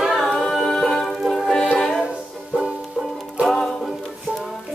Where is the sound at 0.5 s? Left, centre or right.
Centre.